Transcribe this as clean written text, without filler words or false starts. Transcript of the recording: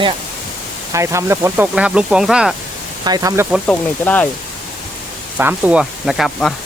เนี่ย ถ่ายทำแล้วฝนตกนะครับลุงปองถ้าถ่ายทำแล้วฝนตกเนี่ยจะได้ สามตัวนะครับอ่ะ